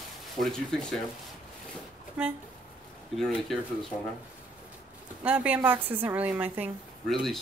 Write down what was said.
What did you think, Sam? Meh. You didn't really care for this one, huh? Bandbox isn't really my thing. Really?